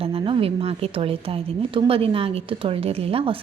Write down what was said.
ನಾನು ವಿಮ್ ಹಾಕಿ ತೊಳಿತಾ ಇದ್ದೀನಿ. ತುಂಬ ದಿನ ಆಗಿತ್ತು ತೊಳೆದಿರಲಿಲ್ಲ. ಹೊಸ.